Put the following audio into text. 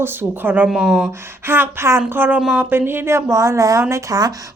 สู่ครม.หากผ่านครม.เป็นที่เรียบร้อยแล้วนะคะ